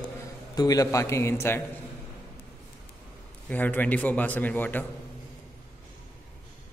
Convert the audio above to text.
Two-wheeler parking inside. You have 24/7 water.